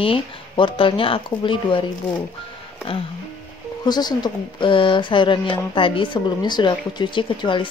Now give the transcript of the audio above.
Wortelnya aku beli 2000. Khusus untuk sayuran yang tadi sebelumnya sudah aku cuci kecuali.